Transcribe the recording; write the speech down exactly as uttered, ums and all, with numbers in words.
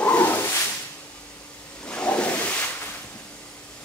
(no speech)